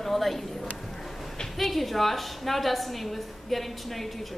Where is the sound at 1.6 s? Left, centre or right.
Centre.